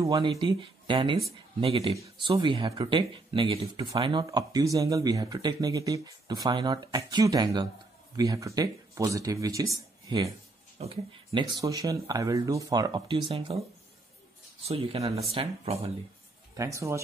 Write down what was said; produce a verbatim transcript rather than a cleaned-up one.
one eighty, tan is negative, so we have to take negative. To find out obtuse angle, we have to take negative. To find out acute angle, we have to take positive, which is here. Okay, next question I will do for obtuse angle, so you can understand properly. Thanks for watching.